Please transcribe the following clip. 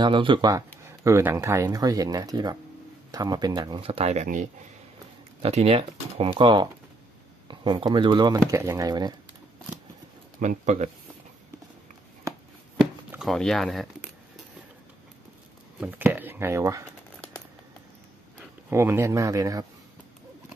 แล้วรู้สึกว่าหนังไทยไม่ค่อยเห็นนะที่แบบ ทำมาเป็นหนังสไตล์แบบนี้ แล้วทีเนี้ยผมก็ไม่รู้แล้วว่ามันแกะยังไงวะเนี่ย มันเปิด ขออนุญาตนะฮะ มันแกะยังไงวะ โอ้มันแน่นมากเลยนะครับ